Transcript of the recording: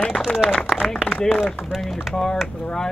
Thank you dealers for bringing your cars for the ride.